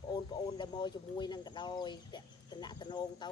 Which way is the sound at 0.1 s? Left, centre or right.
Centre.